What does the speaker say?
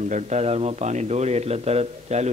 રડતા ઝાડમાં પાણી ઢોળે એટલે તરત ચાલ્યું.